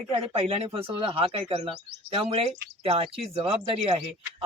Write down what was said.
की अरे पहिल्याने फसवलं, हा काय करणार? त्यामुळे त्याची जबाबदारी आहे.